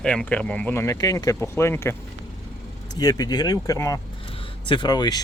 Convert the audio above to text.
М-кермом. Воно м'якеньке, пухленьке. Є підігрів керма, цифровий.